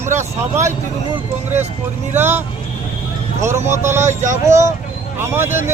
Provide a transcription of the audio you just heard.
আমরা সবাই তৃণমূল কংগ্রেস কর্মীরা ধর্মতলায় যাব। আমাদের।